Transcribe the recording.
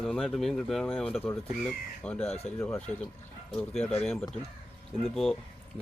നന്നായിട്ട് മീൻ കിട്ടുകയാണെങ്കിൽ അവന്റെ തുഴച്ചിലും അവന്റെ ശരീരഭാഷയിലും അത് വൃത്തിയായിട്ട് അറിയാൻ പറ്റും. ഇന്നിപ്പോൾ.